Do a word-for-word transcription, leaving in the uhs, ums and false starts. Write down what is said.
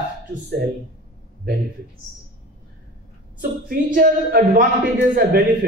To sell benefits. So feature, advantages R benefits.